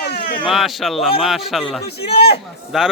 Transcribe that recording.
মাশাআল্লাহ, মাশাআল্লাহ। দারুণ।